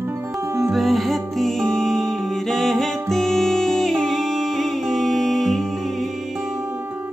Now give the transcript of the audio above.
बहती रहती।